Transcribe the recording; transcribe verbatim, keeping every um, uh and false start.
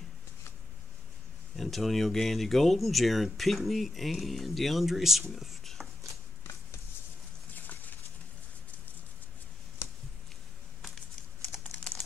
Antonio Gandy Golden, Jaron Pinckney, and DeAndre Swift.